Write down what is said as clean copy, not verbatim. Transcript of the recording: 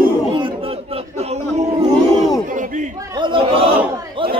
Matatau. À la vie.